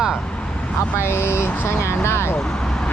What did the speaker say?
เอาไปใช้งานได้ ผม